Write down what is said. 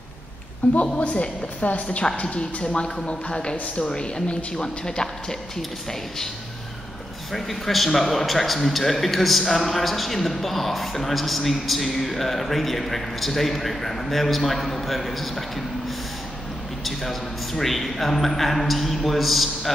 And what was it that first attracted you to Michael Morpurgo's story and made you want to adapt it to the stage? Very good question about what attracted me to it, because I was actually in the bath and I was listening to a radio programme, the Today programme, and there was Michael Morpurgo. This was back in 2003, and he was